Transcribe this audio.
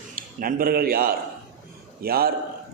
நண்பர்கள் யார்? யார்?